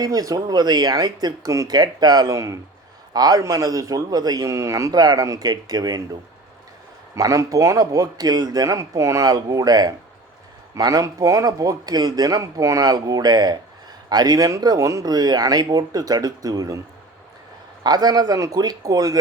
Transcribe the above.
அறிவு சொல்வதை அனைத்திற்கும் கேட்டாலும் ஆழ்மனது சொல்வதையும் அன்றாடம் கேட்க வேண்டும். மனம் போன போக்கில் தினம் போனால் கூட, மனம் போன போக்கில் தினம் போனால் கூட அறிவென்ற ஒன்று அணை போட்டு தடுத்துவிடும். அதனதன் குறிக்கோள்கள்.